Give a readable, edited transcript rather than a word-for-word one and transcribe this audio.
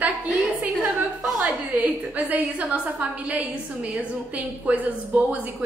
Tá aqui sem saber o que falar direito. Mas é isso, a nossa família é isso mesmo. Tem coisas boas e coisas